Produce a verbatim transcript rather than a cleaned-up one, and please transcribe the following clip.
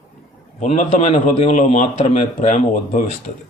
ఉన్నతమైన హృదయంలో మాత్రమే ప్రేమ ఉద్భవిస్తుంది.